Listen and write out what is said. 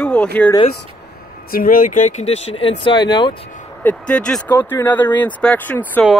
Well, here it is. It's in really great condition inside and out. It did just go through another reinspection, so